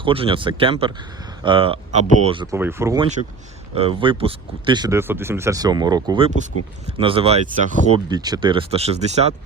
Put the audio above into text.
Надходження — це кемпер або житловий фургончик. Випуск 1987 року випуску. Називається Hobby 460.